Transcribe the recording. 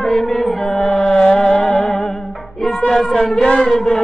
Evimize. İstersen gel.